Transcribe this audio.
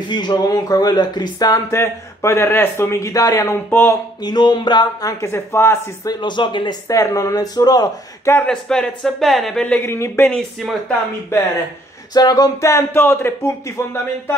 Sacrificio comunque quello è Cristante. Poi del resto Mkhitaryan un po' in ombra, anche se fa assist, lo so che l'esterno non è il suo ruolo. Carles Perez bene, Pellegrini benissimo e Tammy bene. Sono contento, 3 punti fondamentali.